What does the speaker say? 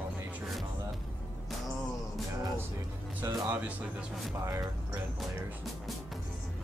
Nature and all that. Oh, yeah, see. So obviously this one's fire, red players.